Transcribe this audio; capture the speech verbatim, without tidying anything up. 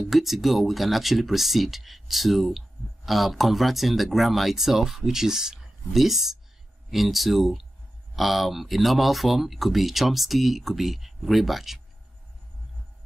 Good to go. We can actually proceed to uh, converting the grammar itself, which is this, into um, a normal form. It could be Chomsky, it could be Greibach.